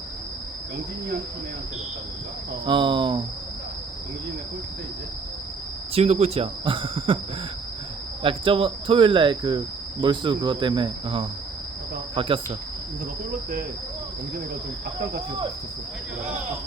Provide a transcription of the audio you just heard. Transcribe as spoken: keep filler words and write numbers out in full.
영진이한테한테 졌다고 우리가? 어. 영진이네 꼴찌대 이제? 지금도 꼴찌야. 야, 저번 토요일 날 그 몰수 그것 때문에 어 아까 바뀌었어. 인서가 골 넣을 때 영진이가 좀 악당같이 봤었어.